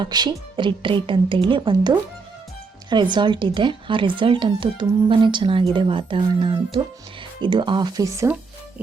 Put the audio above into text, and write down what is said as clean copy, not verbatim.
ಸಾಕ್ಷಿ retreat ಅಂತೇಳಿ ಒಂದು resort ಇದೆ. ಆ ರೆಸಾರ್ಟ್ ಅಂತೂ ತುಂಬಾ ಚೆನ್ನಾಗಿದೆ, ವಾತಾವರಣ ಅಂತೂ. ಇದು ಆಫೀಸು.